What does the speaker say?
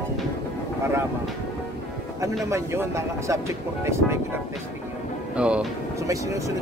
Karama. Ano naman yun, subject for test, regular testing yun. Oo. So may sinusunod.